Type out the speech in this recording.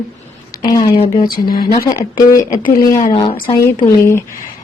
အဲ့ဒါရောပြောချင်တာ။နောက်ထပ်အသစ်အသစ်လေးကတော့စာရေးသူလေး။